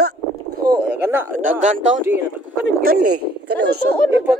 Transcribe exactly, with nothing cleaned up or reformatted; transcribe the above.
Oh, kana daghan taon. Kani, kani usa.